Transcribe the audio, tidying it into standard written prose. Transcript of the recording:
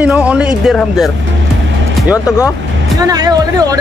You know, only 8 dirham there. You want to go? No, I already ordered.